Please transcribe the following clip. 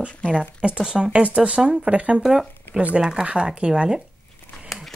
Mirad, estos son, por ejemplo, los de la caja de aquí, ¿vale?